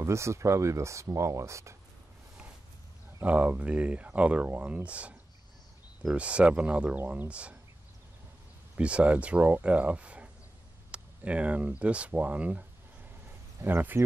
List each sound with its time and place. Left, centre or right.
0.0 s speech: right
3.2 s speech: centre
8.7 s speech: centre